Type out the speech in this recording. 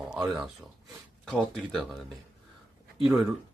あれなんですよ。変わってきたからね。いろいろ。